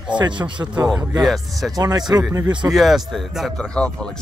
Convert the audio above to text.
Sećam se toga, da. Jeste, sećam se. Onaj krupni, visoki. Jeste, centar half.